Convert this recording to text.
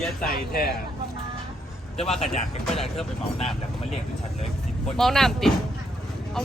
ยใจแท้ แต่ว่ากันอยากเห็นก็อยากเธอไปเหมาน้ำแล้วก็มาเลี้ยงทุกฉันเลย10 คน เมาน้ำติด เอา